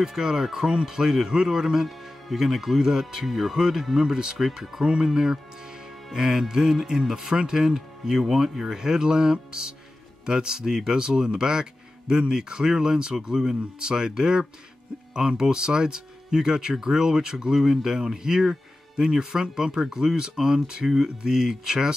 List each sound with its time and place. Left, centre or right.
0.0 s speech: centre
1.9 s speech: centre
3.3 s speech: centre
3.5 s speech: centre
5.0 s speech: centre
20.8 s speech: centre
21.2 s speech: right